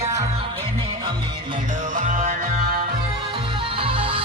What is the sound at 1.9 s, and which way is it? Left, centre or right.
Music, right.